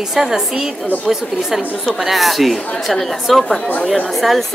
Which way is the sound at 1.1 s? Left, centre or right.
Centre.